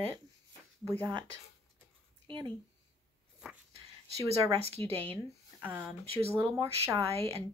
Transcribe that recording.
We got Annie. She was our rescue Dane. She was a little more shy and